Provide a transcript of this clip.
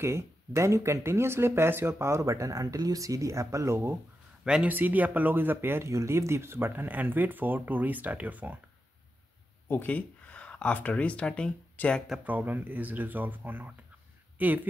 Okay, then you continuously press your power button until you see the Apple logo. When you see the Apple logo is appear, you leave this button and wait for to restart your phone. Okay, after restarting, check the problem is resolved or not. If